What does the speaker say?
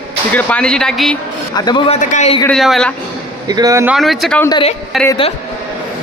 तिकडे पाण्याची टाकी. आता बघू आता काय आहे इकडे जेवायला. इकडं नॉनव्हेजचं काउंटर आहे. अरे इथं.